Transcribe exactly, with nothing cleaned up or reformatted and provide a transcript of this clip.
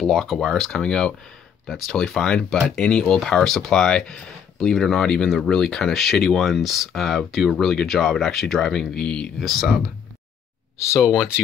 block of wires coming out, that's totally fine. But any old power supply, believe it or not, even the really kind of shitty ones uh, do a really good job at actually driving the, the sub. So once you